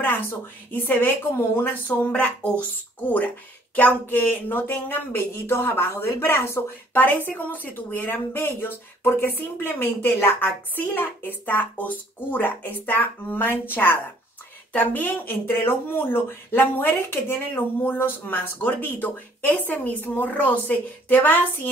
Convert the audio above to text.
Brazo y se ve como una sombra oscura, que aunque no tengan vellitos abajo del brazo, parece como si tuvieran vellos porque simplemente la axila está oscura, está manchada. También entre los muslos, las mujeres que tienen los muslos más gorditos, ese mismo roce te va haciendo